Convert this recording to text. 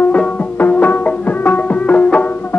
(no speech)